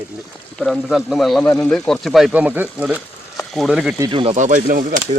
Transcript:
ഇപ്പോൾ രണ്ട് സ്ഥലത്തുനിന്ന് വെള്ളം വരുന്നുണ്ട്. കുറച്ച് പൈപ്പ് നമുക്ക് ഇങ്ങോട്ട് കൂടുതൽ കിട്ടിയിട്ടുണ്ട്. അപ്പോൾ ആ പൈപ്പിൽ നമുക്ക് കട്ട് ചെയ്ത്.